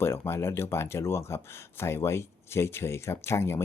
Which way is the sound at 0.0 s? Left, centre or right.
Left.